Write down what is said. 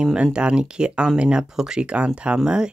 Իմ ընտանիքի ամենափոքրիկ անդամը։